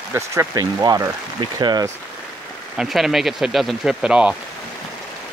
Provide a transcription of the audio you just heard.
The stripping water, because I'm trying to make it so it doesn't drip at all.